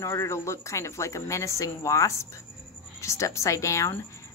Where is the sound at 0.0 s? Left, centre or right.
Left.